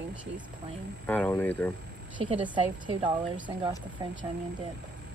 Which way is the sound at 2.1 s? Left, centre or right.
Centre.